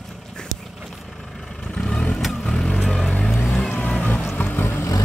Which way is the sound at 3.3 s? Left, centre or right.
Left.